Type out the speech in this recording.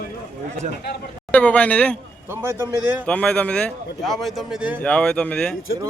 బాబాయ్ ఇది? 99. 99. 59. 59.